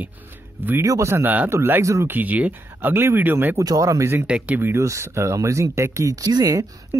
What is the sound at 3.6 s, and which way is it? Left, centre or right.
Speech, right.